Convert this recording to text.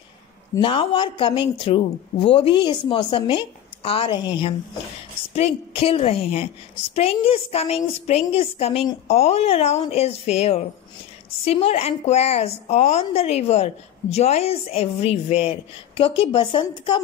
Now are coming through, वो भी इस मौसम में आ रहे हैं, स्प्रिंग खिल रहे हैं। Spring is coming, spring is coming, all around is fair, simmer and choirs on the river, joy is everywhere. क्योंकि बसंत का